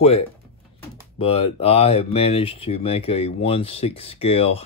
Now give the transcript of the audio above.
Quick, but I have managed to make a 1/6 scale